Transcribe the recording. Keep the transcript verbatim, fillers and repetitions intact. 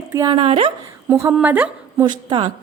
വ്യക്തിയാണ് ആര്? മുഹമ്മദ് മുഷ്താഖ്.